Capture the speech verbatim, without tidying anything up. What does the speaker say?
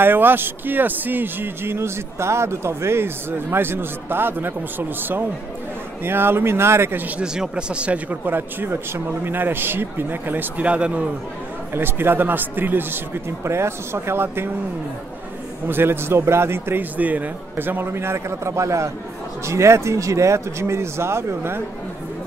Eu acho que, assim, de, de inusitado, talvez, de mais inusitado, né, como solução, tem a luminária que a gente desenhou para essa sede corporativa, que chama Luminária Chip, né, que ela é inspirada no, ela é inspirada nas trilhas de circuito impresso, só que ela tem um, vamos dizer, ela é desdobrada em três D, né? Mas é uma luminária que ela trabalha direto e indireto, dimerizável, né?